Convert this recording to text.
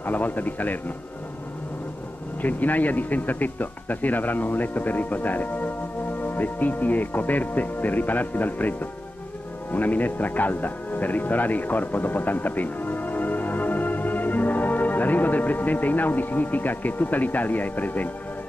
Alla volta di Salerno. Centinaia di senza tetto stasera avranno un letto per riposare, vestiti e coperte per ripararsi dal freddo, una minestra calda per ristorare il corpo dopo tanta pena. L'arrivo del presidente Einaudi significa che tutta l'Italia è presente.